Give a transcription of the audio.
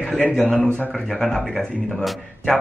Kalian jangan usah kerjakan aplikasi ini teman-teman.